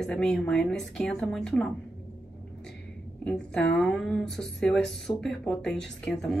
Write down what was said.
Da minha irmã não esquenta muito, não. Então, se o seu é super potente, esquenta muito.